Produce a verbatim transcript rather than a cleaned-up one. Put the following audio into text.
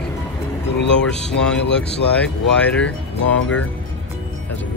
A little lower slung, it looks like, wider, longer. Has a